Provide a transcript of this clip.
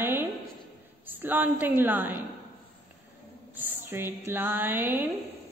Slanting line, straight line.